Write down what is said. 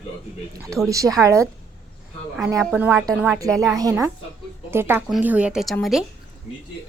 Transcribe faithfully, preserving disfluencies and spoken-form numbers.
थोडीशी हळद आणि आपण वाटण वाटलेलं आहे ना, ते टाकून घेऊया त्याच्यामध्ये.